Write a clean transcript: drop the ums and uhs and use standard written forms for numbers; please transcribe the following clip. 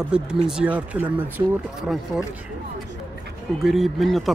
بد من زيارته لما تزور فرانكفورت، وقريب منه.